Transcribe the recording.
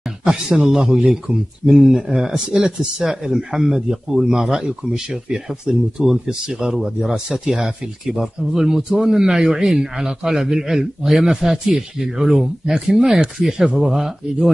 أحسن الله إليكم. من أسئلة السائل محمد يقول: ما رأيكم يا شيخ في حفظ المتون في الصغر ودراستها في الكبر؟ حفظ المتون مما يعين على طلب العلم، وهي مفاتيح للعلوم، لكن ما يكفي حفظها بدون.